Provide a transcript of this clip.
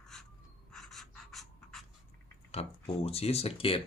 ครับ ปู่ศรีสะเกษ